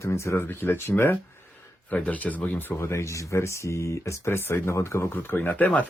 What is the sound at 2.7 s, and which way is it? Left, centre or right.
Speech, left.